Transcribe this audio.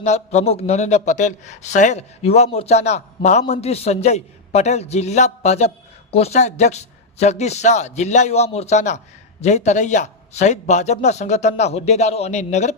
પ્રમુખ નરેન્દ્ર પટેલ, શહેર યુવા મોરચાના મહામંત્રી સંજય પટેલ, જિલ્લા ભાજપ કોષાધ્યક્ષ જગદીશ શાહ, જિલ્લા યુવા મોરચાના જય તરૈયા સહિત ભાજપના સંગઠનના હોદ્દેદારો અને નગર.